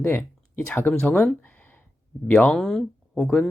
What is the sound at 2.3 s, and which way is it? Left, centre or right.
Speech, centre.